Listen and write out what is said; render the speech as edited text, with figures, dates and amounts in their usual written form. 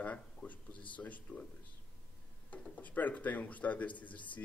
Com as posições todas. Espero que tenham gostado deste exercício.